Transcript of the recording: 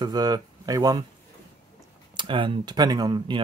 of the A1, and depending on,